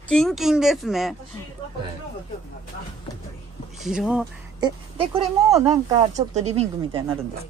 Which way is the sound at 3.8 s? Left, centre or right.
Centre.